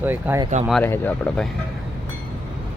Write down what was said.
તો એ કાંઈ કામ મારે છે જો આપણો ભાઈ.